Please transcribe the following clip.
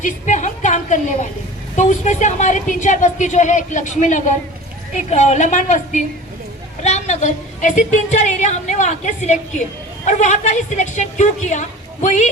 जिसपे हम काम करने वाले। तो उसमें से हमारे 3-4 बस्ती जो है, एक लक्ष्मी नगर, एक लमान बस्ती, रामनगर, ऐसे 3-4 एरिया हमने वहाँ के सिलेक्ट किए। और वहाँ का ही सिलेक्शन क्यों किया, वही।